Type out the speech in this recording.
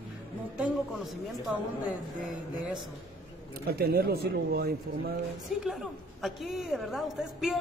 No tengo conocimiento aún de eso. Al tenerlo sí lo ha informado. Sí, claro. Aquí de verdad ustedes piden.